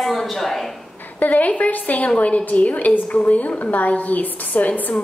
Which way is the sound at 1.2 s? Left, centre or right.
Left.